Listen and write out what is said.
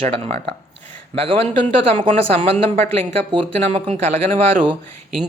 అనమాట. భగవంతునితో తమకున్న సంబంధం పట్ల ఇంకా పూర్తి నమ్మకం కలగని వారు.